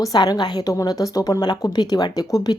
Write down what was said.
सारंग आहे तो म्हणत असतो, पण मला खूप भीती वाटते, खूप भीती.